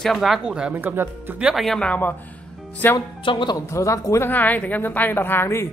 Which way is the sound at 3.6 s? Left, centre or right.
Left.